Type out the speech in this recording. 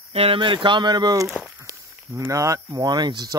And I made a comment about not wanting to